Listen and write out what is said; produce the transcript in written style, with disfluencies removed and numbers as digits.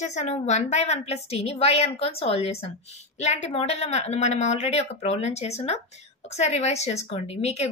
చేశాను? 1 by 1 plus టీని why అనుకొని సాల్వ్ చేసాం. ఇలాంటి మోడల్లో మనం ఆల్రెడీ ఒక ప్రాబ్లం చేస్తున్నాం, ఒకసారి రివైజ్ చేసుకోండి, మీకే.